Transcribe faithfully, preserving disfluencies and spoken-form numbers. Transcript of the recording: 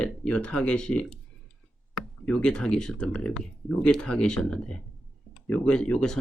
요 타겟이 요게 타겟이었단 말이에요. 요게 요게 타겟이었는데 요게 요게.